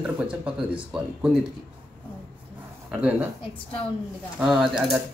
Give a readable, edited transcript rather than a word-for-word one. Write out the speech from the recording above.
కొంచెం పక్కకు తీసుకోవాలి కొన్నిటికి. అర్థమైందా? ఎక్స్ట్రా ఉంది. అది అది.